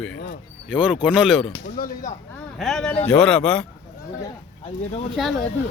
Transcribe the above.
ఎవరు కొన్నోళ్ళు? ఎవరు? ఎవరా బా?